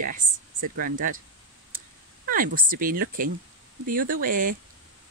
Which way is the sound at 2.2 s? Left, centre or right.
Right.